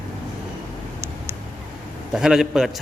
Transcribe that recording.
แต่ถ้าเราจะเปิด